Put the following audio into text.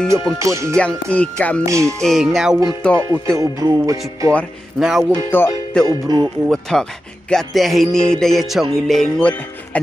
Yo pynkut yang i kamni e, nga wym toh u tæ u bru wa chukor, nga wym toh tæ u bru u wa thok. Katæ heini da ya chong i le ngut.